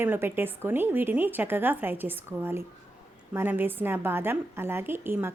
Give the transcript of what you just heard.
పెట్టేసుకొని వీటిని చక్కగా ఫ్రై చేసుకోవాలి. మనం వేసిన బాదం అలాగే ఈ